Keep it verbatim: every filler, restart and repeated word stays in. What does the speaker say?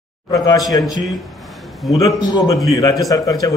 प्रकाश यांची मुदतपूर्व बदली राज्य सरकारच्या.